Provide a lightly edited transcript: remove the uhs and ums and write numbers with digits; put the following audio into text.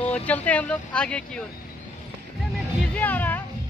तो चलते हैं हम लोग आगे की ओर। में डीजे आ रहा है।